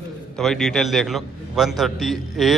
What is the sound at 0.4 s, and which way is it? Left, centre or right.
A man's voice, centre.